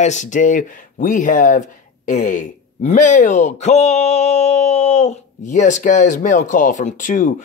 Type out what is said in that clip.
Guys, today we have a mail call. Yes, guys, mail call from two